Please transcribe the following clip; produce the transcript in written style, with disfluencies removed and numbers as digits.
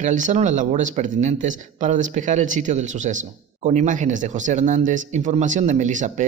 Realizaron las labores pertinentes para despejar el sitio del suceso. Con imágenes de José Hernández, información de Melissa P.